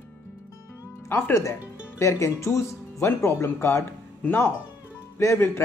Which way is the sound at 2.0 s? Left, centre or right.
Left.